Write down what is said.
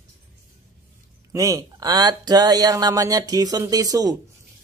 Nih, ada yang namanya defense tissue.